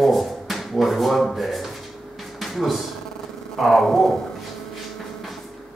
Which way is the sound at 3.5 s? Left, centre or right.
Centre.